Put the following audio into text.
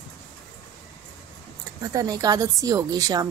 पता नहीं, एक आदत सी हो गई शाम।